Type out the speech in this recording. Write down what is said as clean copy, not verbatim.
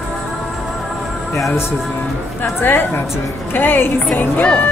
Yeah, this is the one. That's it? That's it. Okay, he's saying yes.